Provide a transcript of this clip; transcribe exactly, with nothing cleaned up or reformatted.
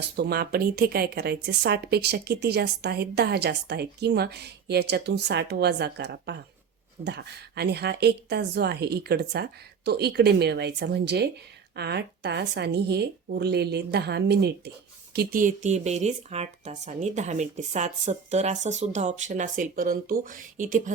असतो. मग आपण इथे काय करायचे? साठपेक्षा किती जास्त आहेत? दहा जास्त आहेत. किंवा याच्यातून साठ वजा करा. पहा, दहा. आणि हा एक तास जो आहे इकडचा, तो इकडे मिळवायचा. म्हणजे आठ तास आणि हे उरलेले दहा मिनिटे. किती येते बेरीज? आठ तास आणि दहा मिनिटे. सात सत्तर असा सुद्धा ऑप्शन असेल, परंतु इथे.